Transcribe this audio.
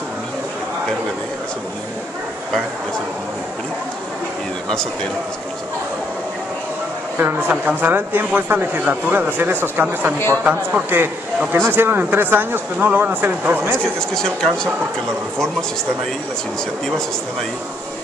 Lo mismo el PRD, hace lo mismo el PAN y hace lo mismo el PRI y demás satélites que los acompañan. Pero les alcanzará el tiempo esta legislatura de hacer esos cambios tan importantes, porque lo que no hicieron en 3 años, pues no lo van a hacer en 3 meses. Es que se alcanza porque las reformas están ahí, las iniciativas están ahí.